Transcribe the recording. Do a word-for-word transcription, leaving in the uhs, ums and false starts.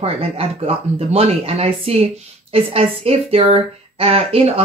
Department had gotten the money. And I see it's as if they're uh, in.